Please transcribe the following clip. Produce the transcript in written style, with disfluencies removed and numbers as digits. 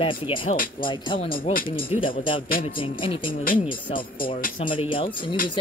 Bad for your health. Like, how in the world can you do that without damaging anything within yourself or somebody else? And you was